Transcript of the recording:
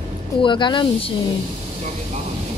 有的敢若毋是。